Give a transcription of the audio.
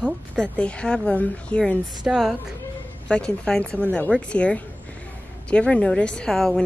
Hope that they have them here in stock, if I can find someone that works here. Do you ever notice how when